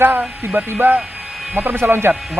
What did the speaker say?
Tiba-tiba motor bisa loncat.